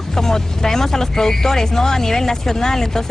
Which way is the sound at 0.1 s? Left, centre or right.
Centre.